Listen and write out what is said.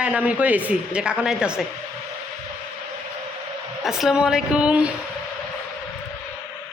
আমি কইছি যে কাকন আইতাছে। আসসালামু আলাইকুম।